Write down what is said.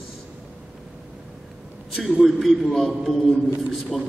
Tūhoe people are born with responsibility.